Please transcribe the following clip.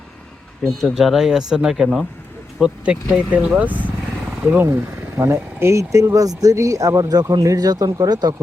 কিন্তু যারাই আছে না কেন প্রত্যেকটাই তেলবাজ, এবং মানে এই তেলবাজদেরই আবার যখন নির্যাতন করে তখন।